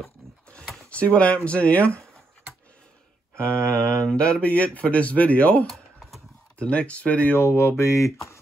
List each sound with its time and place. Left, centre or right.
0.7 s speech: left
3.3 s speech: left
5.7 s typing: centre
6.6 s speech: left
7.3 s speech: left